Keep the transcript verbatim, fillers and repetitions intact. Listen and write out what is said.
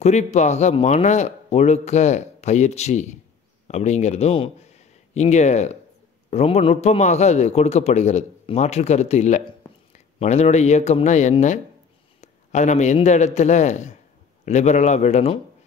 குறிப்பாக மன ஒழுக்க பயிற்சி அப்படிங்கிறதும் இங்கே ரொம்ப நுட்பமாக அது கொடுக்கப்படுகிறது. மாற்று கருத்து இல்லை. மனதினுடைய இயக்கம்னா என்ன, அதை நம்ம எந்த இடத்துல லிபரலாக விடணும்.